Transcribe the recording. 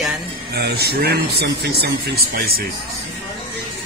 Yan? Shrimp something something spicy.